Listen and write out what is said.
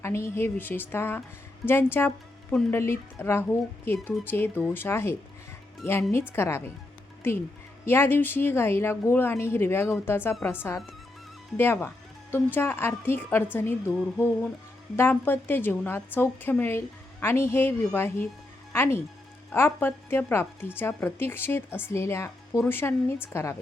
आणि हे विशेषतः ज्यांच्या कुंडलीत राहू केतूचे दोष आहेत यांनीच करावे. 3. या दिवशी गाईला गूळ आणि हिरव्या गवताचा प्रसाद द्यावा. तुमच्या आर्थिक अडचणी दूर होऊन दाम्पत्य जीवनात सौख्य मिळेल आणि हे विवाहित आणि अपत्यप्राप्तीच्या प्रतीक्षेत असलेल्या पुरुषांनीच करावे.